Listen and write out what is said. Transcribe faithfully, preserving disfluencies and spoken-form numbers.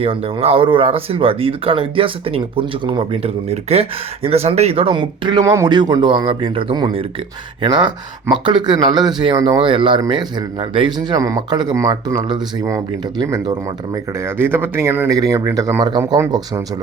வந்தவங்க. அவர் ஒரு அரசியல்வாதி. இதுக்கான வித்தியாசத்தை நீங்கள் புரிஞ்சுக்கணும் அப்படின்றது ஒன்று இருக்குது. இந்த சண்டை இதோட முற்றிலுமாக முடிவு கொண்டு வாங்க அப்படின்றதும் ஒன்று இருக்குது. ஏன்னா மக்களுக்கு நல்லது செய்ய வந்தவங்க தான் எல்லாருமே. சரி, தயவு செஞ்சு நம்ம மக்களுக்கு மட்டும் நல்லது செய்வோம் அப்படின்றதுலையும் எந்த ஒரு மாற்றமே கிடையாது. இதை பற்றி நீங்கள் என்ன நினைக்கிறீங்க அப்படின்றத மறக்காம கமெண்ட் பாக்ஸில் சொல்லுங்கள்.